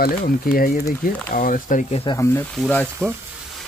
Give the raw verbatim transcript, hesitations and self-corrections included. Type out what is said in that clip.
वाले उनकी है ये देखिए। और इस तरीके से हमने पूरा इसको।